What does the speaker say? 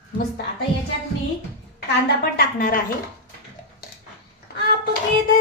मस्त. आता याच्यात मी कांदा पण टाकणार आहे. आपके.